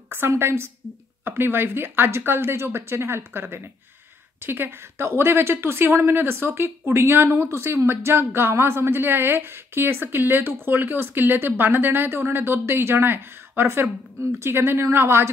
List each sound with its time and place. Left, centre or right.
0.1 s speech: right